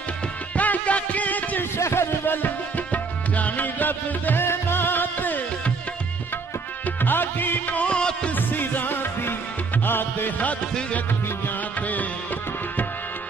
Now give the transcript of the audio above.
کانگا کیچ شہر ول جاویں رب دے ناں تے، آ گئی موت سراں دی آ دے ہتھ اکھیاں تے۔